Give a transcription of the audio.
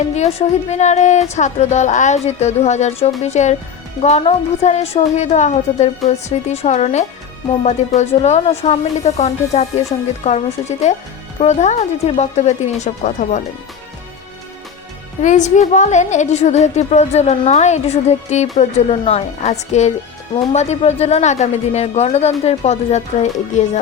কেন্দ্রীয় শহীদ মিনারে ছাত্রদল আয়োজিত 2024-এর গণ অভ্যুত্থানে শহীদ ও আহতদের স্মৃতি স্মরণে মোমবাতি প্রজ্বলন ও সম্মিলিত কণ্ঠে জাতীয় সঙ্গীত কর্মসূচিতে প্রধান অতিথির বক্তব্যে তিনি এসব কথা বলেন। রিজভী বলেন, এটি শুধু একটি প্রজ্বলন নয়, এটি শুধু একটি প্রজ্বলন নয়। আজকের মোমবাতি প্রজ্বলন আগামী দিনের গণতন্ত্রের পদযাত্রায় এগিয়ে যাওয়া।